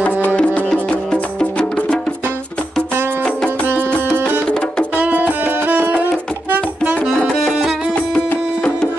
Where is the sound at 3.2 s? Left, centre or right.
Centre.